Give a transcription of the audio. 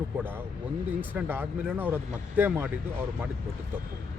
ಕೂಡ ಒಂದು ಇನ್ಸಿಡೆಂಟ್ ಆದಮೇಲೆ ಅವ್ರು ಅದು ಮತ್ತೆ ಮಾಡಿದ್ದು, ಅವ್ರು ಮಾಡಿದ ದೊಡ್ಡ ತಪ್ಪು.